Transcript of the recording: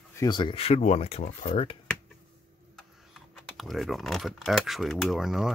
Feels like it should want to come apart, but I don't know if it actually will or not.